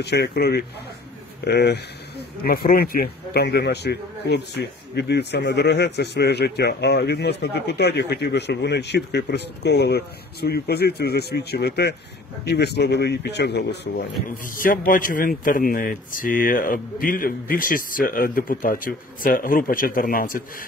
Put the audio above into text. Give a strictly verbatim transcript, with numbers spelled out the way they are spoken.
Вистачає крові е, на фронті, там, де наші хлопці віддають саме дороге, це своє життя. А відносно депутатів, хотів би, щоб вони чітко і прослідковували свою позицію, засвідчили те і висловили її під час голосування. Я бачу в інтернеті біль, більшість депутатів, це група чотирнадцять,